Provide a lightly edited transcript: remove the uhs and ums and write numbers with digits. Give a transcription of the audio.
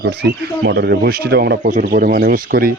করছি। মটরের ভুসিটাও আমরা প্রচুর পরিমাণে ইউজ করি।